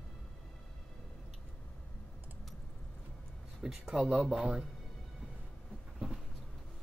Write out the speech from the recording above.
That's what you call lowballing.